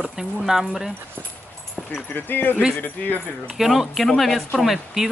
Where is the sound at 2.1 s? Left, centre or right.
Left.